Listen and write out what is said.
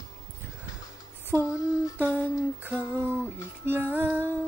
ฝนตั้งเขาอีกแล้ว